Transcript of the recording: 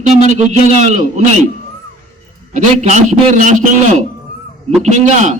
మనకు ఉద్యోగాలు ఉన్నాయి. అదే కాశ్మీర్ రాష్ట్రంలో ముఖ్యంగా.